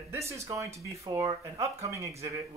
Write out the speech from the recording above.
This is going to be for an upcoming exhibit.